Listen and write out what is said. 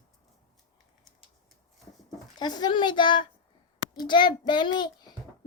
됐습니다. 이제 매미.